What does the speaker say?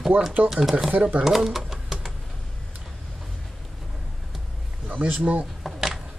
Cuarto, el tercero, perdón. Lo mismo.